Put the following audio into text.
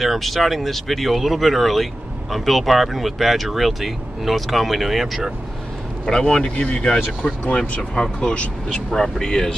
There, I'm starting this video a little bit early. I'm Bill Barbin with Badger Realty in North Conway, New Hampshire. But I wanted to give you guys a quick glimpse of how close this property is.